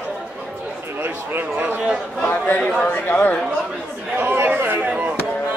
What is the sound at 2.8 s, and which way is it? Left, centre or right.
Speech, left.